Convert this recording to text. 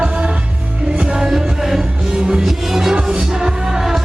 ให้เธอนั้นเป็นผู้หญิงของฉัน